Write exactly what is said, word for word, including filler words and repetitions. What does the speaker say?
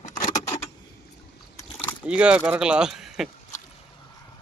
ఇక గొరకలు.